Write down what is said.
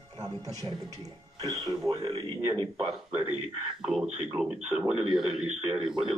Radeta Šerbedžije. Svi su je voljeli, i njeni partneri, glumci i glumice, voljeli je režiseri, voljeli.